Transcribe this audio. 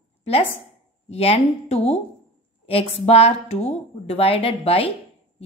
plus n2 x bar 2 divided by